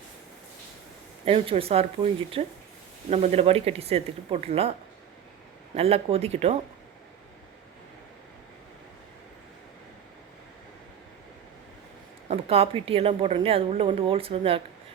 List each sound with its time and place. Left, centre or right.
1.2 s a woman's voice: right
5.7 s a woman's voice: right
12.3 s a woman's voice: right